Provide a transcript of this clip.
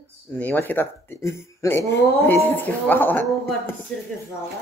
Nee, want je dat... Nee, Oh, is het gevallen. Oh, wat is er gevallen?